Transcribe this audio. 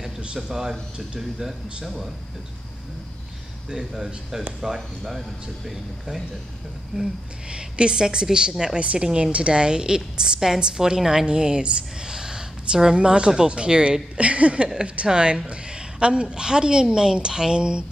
Had to survive to do that and so on. They're those frightening moments of being a painter. This exhibition that we're sitting in today, it spans 49 years. It's a remarkable period of time. How do you maintain